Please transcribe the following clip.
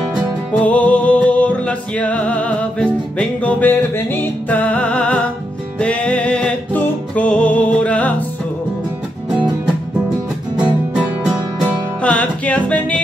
Por las llaves vengo, verbenita, de tu corazón. Aquí has venido.